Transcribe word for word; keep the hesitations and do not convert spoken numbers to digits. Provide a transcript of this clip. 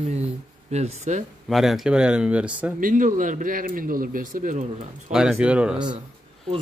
Ming bersa, Variantga bir yarim ming berishsa, ming dollar, bir yarim ming dollar bersa beraveramiz. Variantga beraverasiz. Ha.